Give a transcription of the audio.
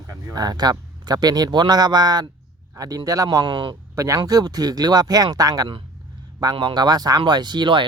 กันที่ว่า ครับก็เป็นเหตุผลนะครับว่า ดินแต่ละหมองเป็นหยังคือถือหรือว่าแพงต่างกัน บางหมองก็ว่า300 400